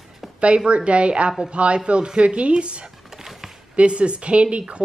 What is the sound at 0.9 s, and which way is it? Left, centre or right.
Speech, right.